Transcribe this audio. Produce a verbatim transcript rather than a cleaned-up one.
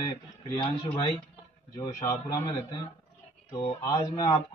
प्रियांशु भाई जो शाहपुरा में रहते हैं। तो आज मैं आपको।